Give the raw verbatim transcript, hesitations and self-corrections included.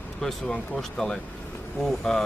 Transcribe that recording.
Koje su vam koštale u